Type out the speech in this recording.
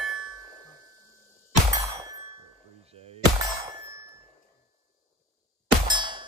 Appreciate.